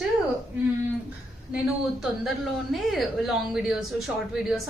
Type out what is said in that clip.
నేను తొందరలోనే long videos, short videos.